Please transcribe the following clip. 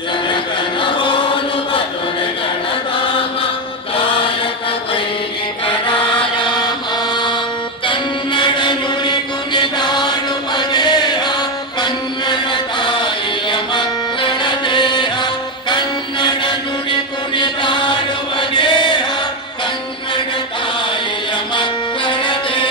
ಜನಕನ ಹೋಲುವ ದೊರೆಗಳ ಧಾಮ, ಗಾಯಕ ವೈದಿಕರ ರಾಮ. ಕನ್ನಡ ನುಡಿ ಕುಣಿದಾಡುವ ದೇಹ, ಕನ್ನಡ ತಾಯಿಯ ಮಕ್ಕಳ ದೇಹ. ಕನ್ನಡ ನುಡಿ ಕುಣಿದಾಡುವ ದೇಹ, ಕನ್ನಡ ತಾಯಿಯ ಮಕ್ಕಳ ದೇಹ.